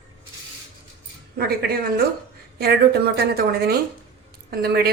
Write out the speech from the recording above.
ನೋಡಿ, ಈ ಕಡೆ ಒಂದು 2 ಟೊಮೆಟೊನ ತೊಗೊಂಡಿದ್ದೀನಿ, ಒಂದು ಮೀಡಿಯಮ್.